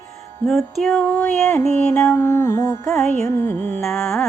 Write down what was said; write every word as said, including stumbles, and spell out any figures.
మృత్యువుయని నమ్ముకయున్నా.